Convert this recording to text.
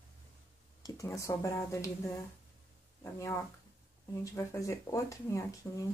Que tenha sobrado ali da minhoca. A gente vai fazer outra minhoquinha.